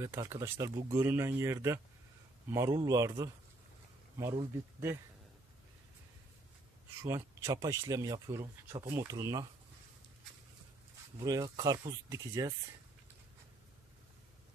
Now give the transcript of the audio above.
Evet arkadaşlar, bu görünen yerde marul vardı. Marul bitti. Şu an çapa işlemi yapıyorum. Çapa motoruna. Buraya karpuz dikeceğiz.